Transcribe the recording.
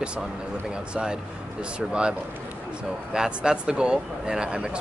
On when they're living outside is survival. So that's the goal, and I'm